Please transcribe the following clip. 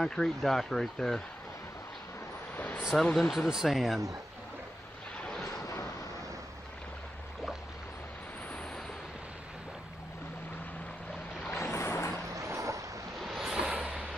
Concrete dock right there. Settled into the sand.